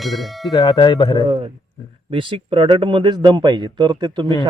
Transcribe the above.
ठीक आहे, आता हे बाहेर आहे. बेसिक प्रॉडक्टमध्येच दम पाहिजे तर ते तुम्ही.